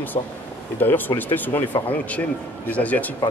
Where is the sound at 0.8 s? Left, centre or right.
Left.